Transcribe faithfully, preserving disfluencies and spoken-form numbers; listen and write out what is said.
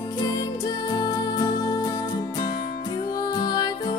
Kingdom. You are the